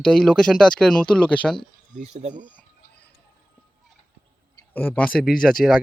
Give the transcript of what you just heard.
এটা এই লোকেশনটা আজকে নতুন লোকেশন। ব্রিজটা দেখো, বাঁশের ব্রিজ আছে, এর আগে।